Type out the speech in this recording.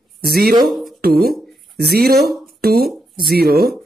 02020.